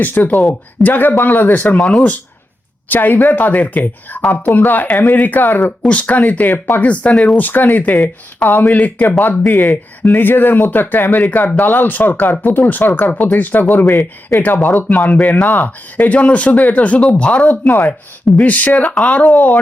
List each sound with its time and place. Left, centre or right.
0.0 s speech: left; by 2.1 s centre
2.9 s speech: left